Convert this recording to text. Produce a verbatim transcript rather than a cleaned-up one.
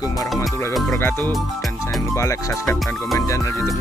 Warahmatullahi wabarakatuh. Dan jangan lupa like, subscribe, dan komen channel YouTube.